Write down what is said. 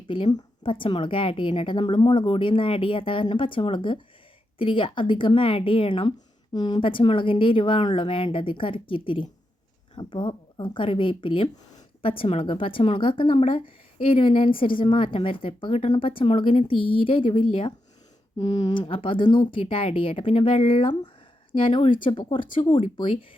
പ്പിലും പച്ചമുളക് ആഡ് ചെയ്യണം കേട്ടോ. നമ്മൾ മുളക് പൊടിയൊന്നും ആഡ് ചെയ്യാത്ത കാരണം പച്ചമുളക് ഇത്തിരി അധികം ആഡ് ചെയ്യണം. പച്ചമുളകിന്റെ എരിവാണല്ലോ വേണ്ടത് കറിക്ക് ഇത്തിരി. അപ്പോൾ കറിവേപ്പിലയും പച്ചമുളകൊക്കെ നമ്മുടെ എരിവിനനുസരിച്ച് മാറ്റം വരുത്തും. ഇപ്പോൾ കിട്ടുന്ന പച്ചമുളകിന് തീരെ എരിവില്ല. അപ്പോൾ അത് നോക്കിയിട്ട് ആഡ് ചെയ്യട്ടെ. പിന്നെ വെള്ളം ഞാൻ ഒഴിച്ചപ്പോൾ കുറച്ച് കൂടിപ്പോയി.